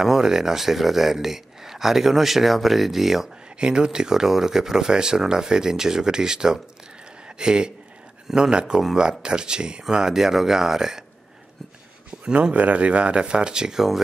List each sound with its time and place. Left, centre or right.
0.0 s speech: centre
3.5 s speech: right
12.5 s speech: right; by 14.0 s centre